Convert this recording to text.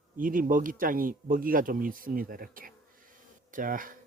이리 먹이장이 먹이가 좀 있습니다. 이렇게. 자.